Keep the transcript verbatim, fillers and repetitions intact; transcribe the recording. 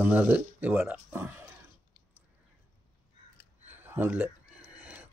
വന്നത് ഇവിടെ നല്ല.